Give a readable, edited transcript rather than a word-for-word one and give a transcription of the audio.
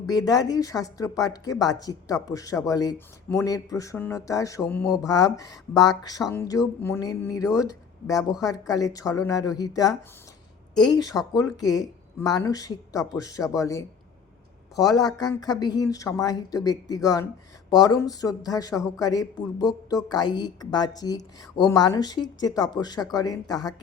বেদাদি শাস্ত্রপাঠকে বাচিক তপস্যা বলে। মনের প্রসন্নতা, সৌম্য ভাব, বাক সংযম, মনের নিরোধ, ব্যবহারকালে ছলনারহিতা, এই সকলকে মানসিক তপস্যা বলে। ফল আকাঙ্ক্ষাবিহীন সমাহিত ব্যক্তিগণ পরম শ্রদ্ধা সহকারে পূর্বোক্ত কায়িক, বাচিক ও মানসিক যে তপস্যা করেন তাহাকে।